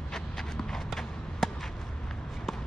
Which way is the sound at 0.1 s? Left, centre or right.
Centre.